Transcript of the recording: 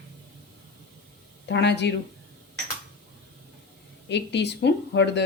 ધાણા જીરું, 1 ટીસ્પૂન હળદર.